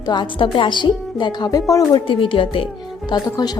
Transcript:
তো আজ তবে আসি, দেখা হবে পরবর্তী ভিডিওতে। ততক্ষণ।